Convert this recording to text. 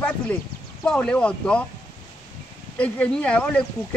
Va tu le Paul le wɔ dɔ. Enu ya wole ku.